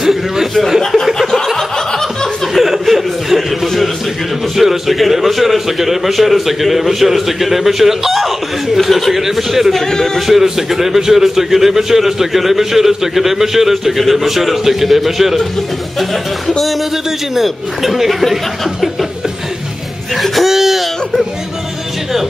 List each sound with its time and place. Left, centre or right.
0.0 s chuckle: centre
0.6 s speech: centre
1.1 s a sound: centre
2.5 s chuckle: centre
4.6 s a man's voice: centre
9.8 s a man's voice: centre
10.2 s a man's voice: centre
17.4 s speech: centre
20.2 s speech: centre
20.5 s whimper: centre